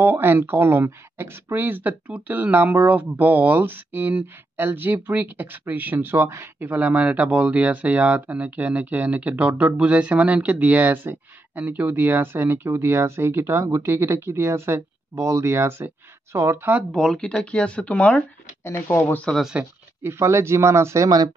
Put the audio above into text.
And column express the total number of balls in algebraic expression. চোৱা, এইফালে আমাৰ এটা বল দিয়া আছে, ইয়াত এনেকৈ এনেকৈ এনেকৈ ডট ডট বুজাইছে, মানে এনেকৈ দিয়াই আছে, এনেকৈও দিয়া আছে, এনেকৈও দিয়া আছে। এইকেইটা গোটেইকেইটা কি দিয়া আছে? বল দিয়া আছে। চ' অৰ্থাৎ বলকেইটা কি আছে তোমাৰ? এনেকুৱা অৱস্থাত আছে। ইফালে যিমান আছে মানে।